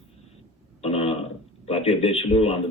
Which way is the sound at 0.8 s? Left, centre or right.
Centre.